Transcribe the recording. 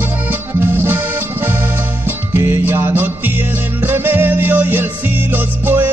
Que ya no tienen remedio y él sí los puede.